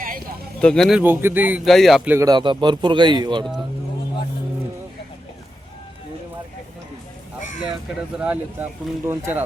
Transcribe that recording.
तर गणेश भाऊ, किती गाई आहे आपल्याकडे आता? भरपूर गाई आहे वाटतं. मार्केटमध्ये आपल्याकडे जर आले तर आपण 2-4.